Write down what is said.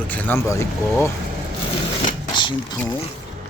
이렇게 남바 있고 신품.